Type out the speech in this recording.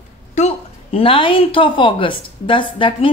To 9th of August. That means